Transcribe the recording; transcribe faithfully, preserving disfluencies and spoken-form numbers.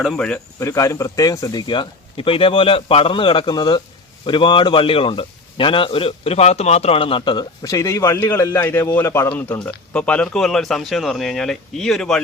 നടുമ്പോൾ ഒരു കാര്യം പ്രത്യേകം ശ്രദ്ധിക്കുക. ഇപ്പോൾ ഇതേപോലെ പടർന്നു കിടക്കുന്നത് ഒരുപാട് വള്ളികളുണ്ട്. ഞാൻ ഒരു ഒരു ഭാഗത്ത് മാത്രമാണ് നട്ടത്. പക്ഷേ ഇത് ഈ വള്ളികളെല്ലാം ഇതേപോലെ പടർന്നിട്ടുണ്ട്. ഇപ്പോൾ പലർക്കും ഉള്ള ഒരു സംശയം എന്ന് പറഞ്ഞു കഴിഞ്ഞാൽ ഈ ഒരു വള്ളി.